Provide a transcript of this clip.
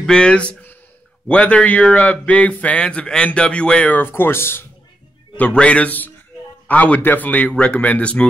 Biz. Whether you're big fans of NWA or, of course, the Raiders, I would definitely recommend this movie.